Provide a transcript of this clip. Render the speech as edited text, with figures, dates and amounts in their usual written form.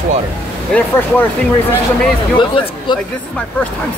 Water. They're freshwater stingrays. This is amazing. You know, like, this is my first time.